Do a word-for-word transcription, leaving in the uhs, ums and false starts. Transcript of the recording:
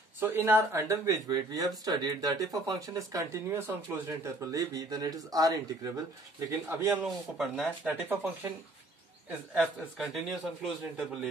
So in our undergraduate we have studied that if a function is continuous on closed interval a b then it is r integrable. लेकिन अभी हम लोगों को पढ़ना है that if a function is f is continuous on closed interval a.